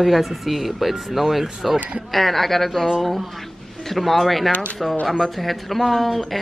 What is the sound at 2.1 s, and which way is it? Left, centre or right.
Speech, centre.